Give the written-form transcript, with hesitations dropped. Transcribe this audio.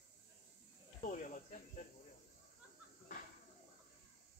Oraya bak sen, sen oraya.